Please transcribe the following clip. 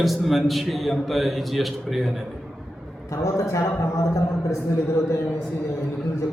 తెలిసింది మనిషి ఎంత ఈజియెస్ట్ ప్రే అనేది. తర్వాత చాలా ప్రమాదకరమైన పరిస్థితులు ఎదురవుతాయనేసి నిపుణులు.